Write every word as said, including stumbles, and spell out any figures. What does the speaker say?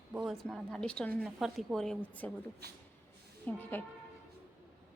બહુ જ માણસ આ ડિસ્ટન્સને ફરતી કોર એવું જ છે બધું, કેમ કે કંઈક.